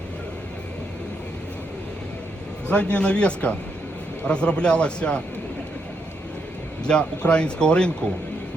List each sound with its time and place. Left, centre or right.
2.6 s speech: left
6.8 s speech: centre